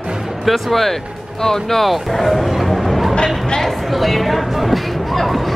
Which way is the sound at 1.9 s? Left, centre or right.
Centre.